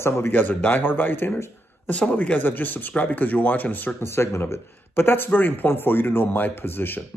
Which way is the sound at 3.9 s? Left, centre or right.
Left.